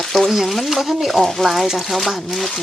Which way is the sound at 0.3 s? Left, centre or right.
Centre.